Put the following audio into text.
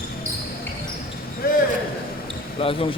Langsung.